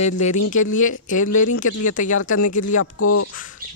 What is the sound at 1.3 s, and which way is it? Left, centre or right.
Speech, left.